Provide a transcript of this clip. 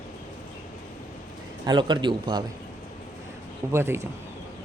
હાલો, કરજો ઊભા. હવે ઊભા થઈ જાઓ.